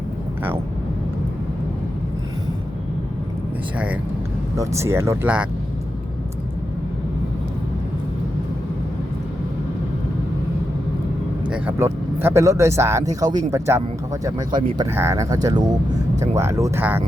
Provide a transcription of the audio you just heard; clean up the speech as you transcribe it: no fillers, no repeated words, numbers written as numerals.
เอา ไม่ใช่ รถเสียรถลาก นี่ครับรถถ้าเป็นรถโดยสารที่เขาวิ่งประจำเขาก็จะไม่ค่อยมีปัญหานะเขาจะรู้จังหวะรู้ทาง